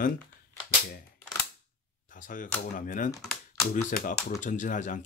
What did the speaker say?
이렇게 다 사격하고 나면은 노리쇠가 앞으로 전진하지 않게.